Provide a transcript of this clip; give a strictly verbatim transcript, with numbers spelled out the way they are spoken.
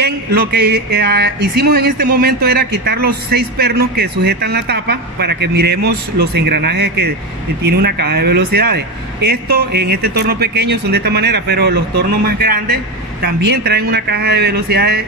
Bien, lo que eh, hicimos en este momento era quitar los seis pernos que sujetan la tapa para que miremos los engranajes que tiene una caja de velocidades. Esto en este torno pequeño son de esta manera, pero los tornos más grandes también traen una caja de velocidades.